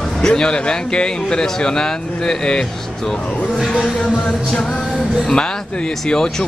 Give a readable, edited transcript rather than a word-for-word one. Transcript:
Señores, vean qué impresionante esto. Más de 18